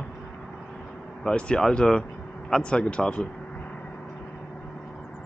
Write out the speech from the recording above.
Da ist die alte Anzeigetafel.